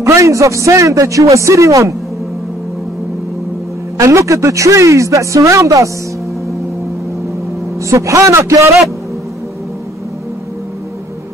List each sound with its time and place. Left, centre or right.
0.0 s a man's voice: right
4.0 s a man's voice: right
7.9 s a man's voice: right